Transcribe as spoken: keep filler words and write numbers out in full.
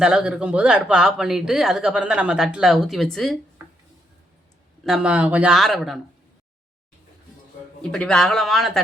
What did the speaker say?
அளவுக்கு இருக்கும்போது அடுப்பை ஆஃப் பண்ணிவிட்டு அதுக்கப்புறம் தான் நம்ம தட்டில் ஊற்றி வச்சு நம்ம கொஞ்சம் ஆற விடணும். இப்படி அகலமான தட்டு.